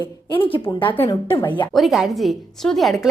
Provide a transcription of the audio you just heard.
എനിക്ക് ഉണ്ടാക്കാൻ ഒട്ടും വയ്യ. ഒരു കാര്യം ചെയ്യ്, ശ്രുതി അടുക്കള.